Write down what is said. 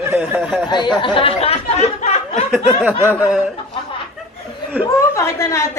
Ay, oh, pakita natin.